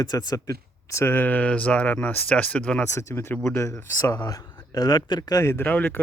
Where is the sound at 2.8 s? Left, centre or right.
Left.